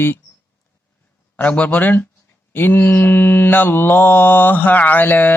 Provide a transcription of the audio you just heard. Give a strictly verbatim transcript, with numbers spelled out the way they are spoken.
আরেকবার পড়েন, ইন্নাল্লাহা আলা।